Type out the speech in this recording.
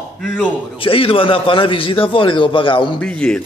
Loro. Cioè io devo andare a fare una visita fuori, devo pagare un biglietto.